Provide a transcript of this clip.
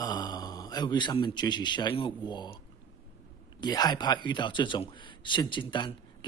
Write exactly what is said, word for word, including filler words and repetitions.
呃 F B 上面攫取下，因为我也害怕遇到这种现金单。